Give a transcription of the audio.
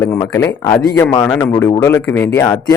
மக்களே, அதிகமான நம்மளுடைய உடலுக்கு வேண்டிய.